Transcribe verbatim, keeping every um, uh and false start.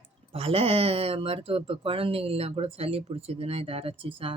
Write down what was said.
பல மருத்துவ, இப்போ குழந்தைங்கள்லாம் கூட சளி பிடிச்சதுன்னா இதை அரைச்சி சா.